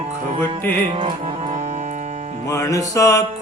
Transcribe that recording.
मुखवटे माणसा.